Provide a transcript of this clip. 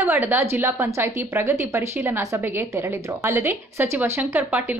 ಧಾರವಾಡದ ಜಿಲ್ಲಾ ಪಂಚಾಯಿತಿ ಪ್ರಗತಿ ಪರಿಶೀಲನಾ ಸಭೆಗೆ ತೆರಳಿದ್ರು. ಅಲ್ಲದೆ ಸಚಿವ ಶಂಕರ್ ಪಾಟೀಲ್.